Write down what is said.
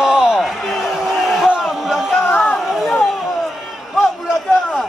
¡Vamos, Huracán! ¡Vamos, Huracán!